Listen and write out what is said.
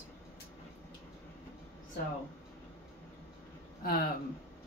So,